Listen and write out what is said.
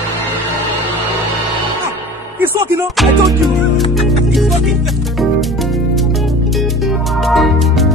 It's working, no? I told you. It's working.